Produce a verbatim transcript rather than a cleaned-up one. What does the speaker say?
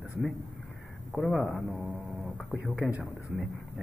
ですね。これはあの各被保険者のですね。